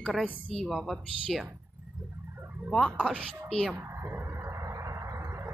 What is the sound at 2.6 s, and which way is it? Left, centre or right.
Speech, centre.